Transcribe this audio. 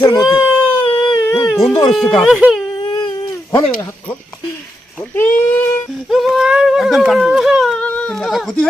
এর মধ্যে গন্ধ হচ্ছে গা। খোল, হাত খোল, খোল। একদম কান্দ। ক্ষতি।